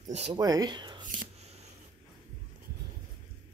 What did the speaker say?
This away.